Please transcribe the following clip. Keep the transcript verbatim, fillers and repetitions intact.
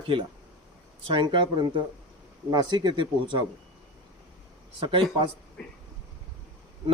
तारखेला सायंकाळपर्यंत नाशिक येथे पोहोचावं. सकाळी पाच.